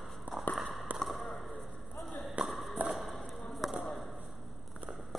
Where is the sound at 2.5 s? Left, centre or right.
Centre.